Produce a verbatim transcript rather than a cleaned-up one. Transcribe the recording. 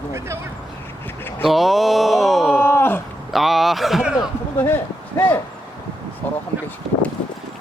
어. 아. 한 번 더 해. 해. 서로 한 개씩.